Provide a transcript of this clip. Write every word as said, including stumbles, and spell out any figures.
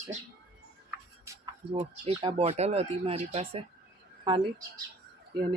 છે. જુઓ, એક આ બોટલ હતી મારી પાસે ખાલી, એને.